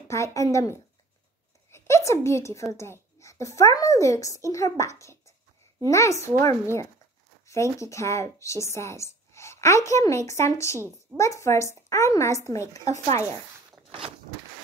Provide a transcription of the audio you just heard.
Pie and the milk. It's a beautiful day. The farmer looks in her bucket. Nice warm milk. Thank you, cow, she says. I can make some cheese, but first I must make a fire.